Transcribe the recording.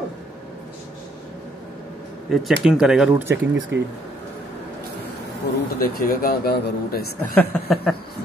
ये चेकिंग करेगा, root checking इसकी। वो रूट देखेगा कहाँ कहाँ का रूट है इसका।